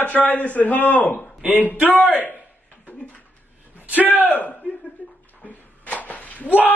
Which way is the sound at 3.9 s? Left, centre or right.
Right.